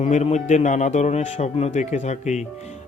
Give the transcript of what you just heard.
ঘুমের মধ্যে নানা ধরনের স্বপ্ন দেখে থাকি।